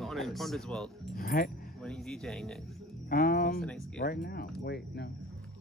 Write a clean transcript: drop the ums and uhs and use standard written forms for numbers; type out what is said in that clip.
On in Ponder's World. Right? When are you DJing next? What's the next gig? Right now. Wait, no.